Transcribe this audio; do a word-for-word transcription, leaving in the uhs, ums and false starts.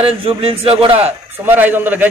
జూబ్లీహిల్స్ లో కూడా సుమారు ఐదు వందల.